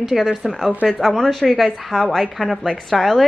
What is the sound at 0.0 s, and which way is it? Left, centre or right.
Speech, centre.